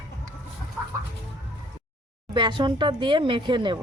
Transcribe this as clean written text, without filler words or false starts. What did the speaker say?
বেসনটা দিয়ে মেখে নেব।